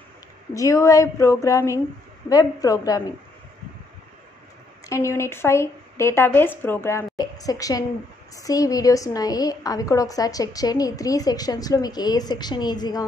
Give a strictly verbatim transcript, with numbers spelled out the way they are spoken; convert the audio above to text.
G U I programming, web programming. And unit five database programming. Section C videos ఉన్నాయి, అవి కూడా ఒకసారి check చేయండి. ఈ త్రీ సెక్షన్స్లో మీకు ఏ సెక్షన్ ఈజీగా.